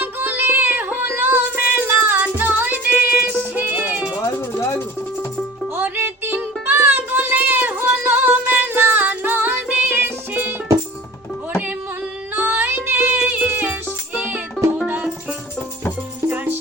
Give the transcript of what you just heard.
পাগলে হলো মেলা নয় দেশে। জয় গুরু, জয় গুরু। ওরে তিন পাগলে হলো মেলা নয় দেশে, ওরে মন নয় দেশে, তোরা কেউ যাস।